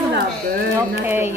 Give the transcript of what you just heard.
Okay.